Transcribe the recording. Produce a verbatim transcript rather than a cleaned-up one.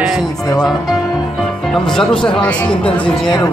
Ještě nic nemá. Tam vzadu se hlásí intenzivně.